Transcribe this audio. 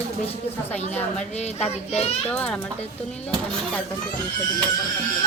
বেশি কিছু চাই না, আমার দাদির দায়িত্ব আর আমার দায়িত্ব নিলে আমি তার কাছে বিয়ে শাদী করবো।